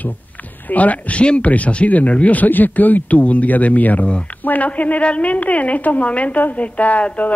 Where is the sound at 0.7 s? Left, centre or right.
Left.